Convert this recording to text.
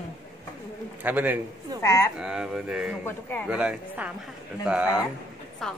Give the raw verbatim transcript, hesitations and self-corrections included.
ใครเบอร์หนึ่ง แฟบ อ่าเบอร์หนึ่ง หนูกลัวตุ๊กแก เบอร์อะไร สามค่ะ เบอร์สาม สอง